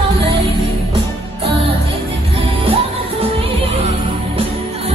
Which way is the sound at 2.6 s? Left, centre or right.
Centre.